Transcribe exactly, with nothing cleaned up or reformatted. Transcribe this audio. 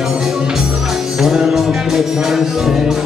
Buonanotte tra le stelle.